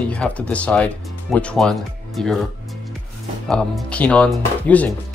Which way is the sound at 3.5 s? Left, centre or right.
Centre.